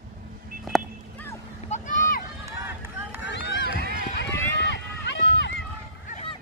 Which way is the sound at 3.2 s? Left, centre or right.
Left.